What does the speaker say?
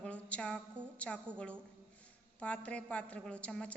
ಚಾಕು ಚಾಕುಗಳು, ಪಾತ್ರೆ ಪಾತ್ರೆಗಳು, ಚಮಚ.